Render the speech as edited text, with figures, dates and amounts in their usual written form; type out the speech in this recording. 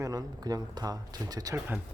면은 그냥 다 전체 철판.